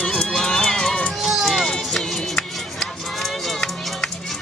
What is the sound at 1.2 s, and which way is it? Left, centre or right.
Music, centre.